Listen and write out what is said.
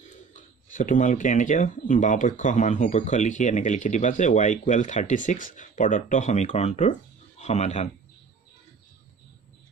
চ' তোমালোকে এনেকৈ বাওঁপক্ষ সমান সোঁপক্ষ লিখি এনেকৈ লিখি দিবা যে Y equal 36 প্ৰদত্ত সমীকৰণটোৰ সমাধান।